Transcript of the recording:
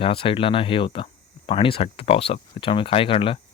ह्या साईडला ना हे होतं, पाणी साठतं पावसात, त्याच्यामुळे काय काढलं.